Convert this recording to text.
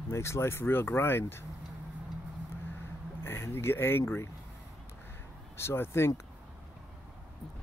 Makes life a real grind. And you get angry. So I think